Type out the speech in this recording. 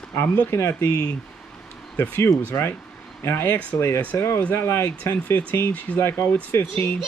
I'm looking at the fuse, right? And I asked the lady, I said, oh, is that like 10, 15? She's like, oh, it's 15.